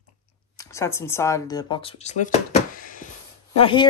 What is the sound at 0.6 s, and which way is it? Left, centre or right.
Speech, centre.